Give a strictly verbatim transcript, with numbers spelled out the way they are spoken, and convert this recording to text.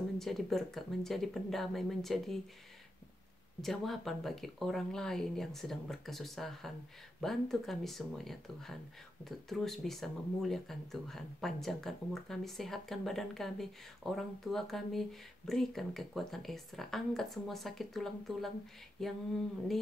Menjadi berkat, menjadi pendamai, menjadi jawaban bagi orang lain yang sedang berkesusahan. Bantu kami semuanya Tuhan untuk terus bisa memuliakan Tuhan. Panjangkan umur kami, sehatkan badan kami, orang tua kami, berikan kekuatan ekstra, angkat semua sakit tulang-tulang yang